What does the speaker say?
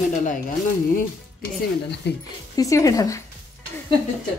में डलाएगा नहीं, तीसी में डलाएगा। तीसी में डाला।